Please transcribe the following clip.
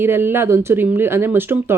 ನೀರೆಲ್ಲ ಅದೊಂಚೂರು ಇಂಬ್ಲಿ, ಅಂದರೆ ಮಶ್ರೂಮ್.